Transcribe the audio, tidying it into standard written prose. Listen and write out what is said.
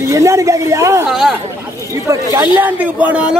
என்னன்னு கேக்குறியா? இப்ப கல்யாணத்துக்கு போனாலும்.